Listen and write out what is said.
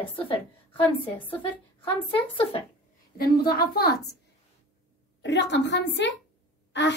0 5 0 5 0. إذا مضاعفات الرقم 5.